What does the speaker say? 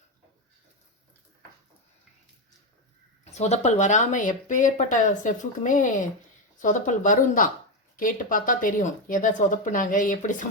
சொதப்பல் வராமல் எப்பேற்பட்ட செஃப்புக்குமே சொதப்பல் வரும் தான். கேட்டு பார்த்தா தெரியும் எதை சொதப்புனாங்க, எப்படி.